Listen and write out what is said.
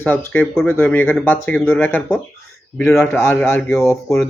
Subscribe করবে। তো আমি এখানে 5 সেকেন্ড ধরে রাখার পর ভিডিওটা আর কেউ অফ করে।